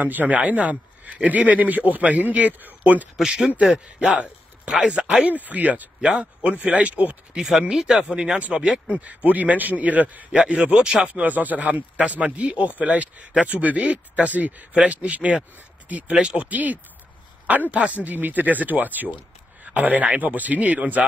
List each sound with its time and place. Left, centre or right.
0.0 s a man's voice: right
3.2 s speech: centre
3.4 s speech: right
4.6 s speech: centre
5.3 s a man's voice: right
5.9 s speech: centre
7.3 s a man's voice: centre
11.1 s a man's voice: right
16.2 s speech: right
16.4 s a man's voice: right